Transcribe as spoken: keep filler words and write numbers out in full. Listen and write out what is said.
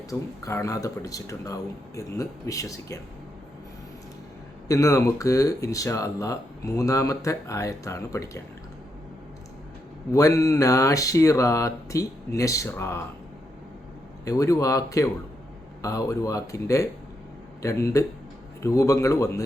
ആയത്തും കാണാതെ പഠിച്ചിട്ടുണ്ടാവും എന്ന് വിശ്വസിക്കാം. ഇന്ന് നമുക്ക് ഇൻഷാ അള്ളാ മൂന്നാമത്തെ ആയത്താണ് പഠിക്കാനുള്ളത്. വന്നാഷിറാത്തി നഷ്റ. ഒരു വാക്കേ ഉള്ളൂ. ആ ഒരു വാക്കിന്റെ രണ്ട് രൂപങ്ങൾ വന്ന്.